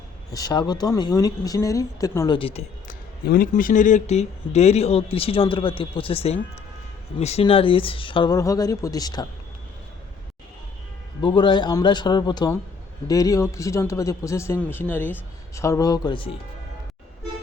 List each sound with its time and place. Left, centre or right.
0.3 s speech: centre
3.2 s speech: left; by 9.2 s centre
11.2 s speech: left